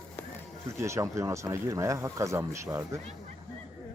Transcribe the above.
Türkiye Şampiyonası'na girmeye hak kazanmışlardı.